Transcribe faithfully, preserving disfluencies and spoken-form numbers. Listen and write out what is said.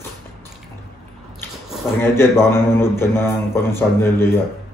Parang Edget, baka nanonood ka ng Panasal ni Lea.